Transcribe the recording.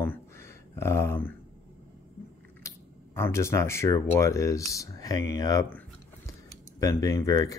I'm just not sure what is hanging up. Been being very